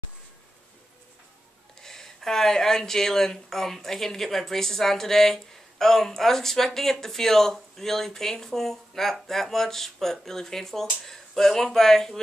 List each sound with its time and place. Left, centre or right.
1.8 s speech: centre